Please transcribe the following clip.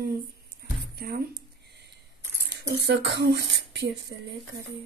Asta. Și o să caut piesele care.